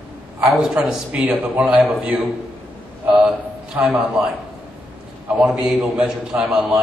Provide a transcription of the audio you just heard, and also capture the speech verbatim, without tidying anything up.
I was trying to speed up, but when I have a view, uh, time online. I want to be able to measure time online.